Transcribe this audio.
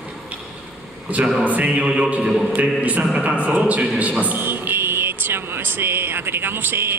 こちらの専用容器でもって二酸化炭素を注入します。 Y agregamos.